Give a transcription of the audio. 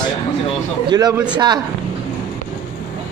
Julabutsa.